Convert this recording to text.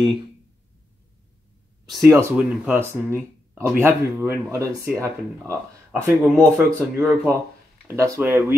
See us winning personally. I'll be happy if we win, but I don't see it happen. I think we're more focused on Europa, and that's where we